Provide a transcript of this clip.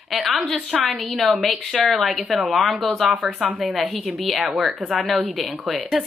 And I'm just trying to, you know, make sure like if an alarm goes off or something that he can be at work, because I know he didn't quit. Because